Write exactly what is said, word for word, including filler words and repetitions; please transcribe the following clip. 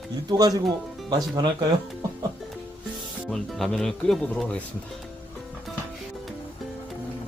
일 도 가지고 맛이 변할까요? 한번 라면을 끓여보도록 하겠습니다.